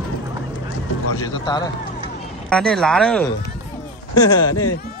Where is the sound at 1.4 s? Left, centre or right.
Centre.